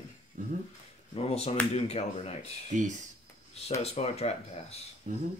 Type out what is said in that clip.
Mm-hmm. Normal summon Doom Caliber Knight. Dees. Set a spell or trap and pass. Mm-hmm.